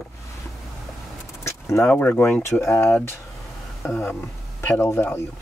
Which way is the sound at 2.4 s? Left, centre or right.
Left.